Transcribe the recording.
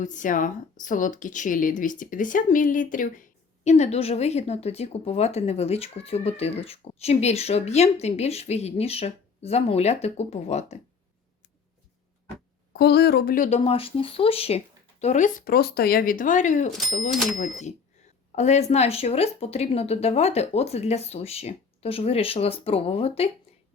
Ця солодкі чилі 250 мл, і не дуже вигідно тоді купувати невеличку цю бутилочку. Чим більше об'єм, тим більш вигідніше замовляти, купувати. Коли роблю домашні суші, то рис просто я відварюю у солоній воді. Але я знаю, що в рис потрібно додавати оцет для суші, тож вирішила спробувати.